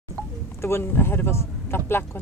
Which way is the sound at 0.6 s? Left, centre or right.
Left.